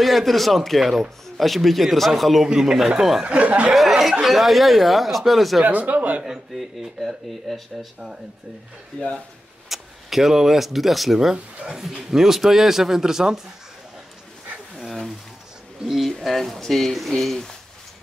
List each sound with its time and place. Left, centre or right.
0.0 s speech: centre
2.4 s a man's voice: centre
3.3 s speech: right
4.0 s speech: centre
5.7 s speech: right
6.2 s a man's voice: centre
7.4 s speech: centre
8.9 s speech: left
9.7 s speech: centre
11.6 s a man's voice: centre
14.9 s speech: centre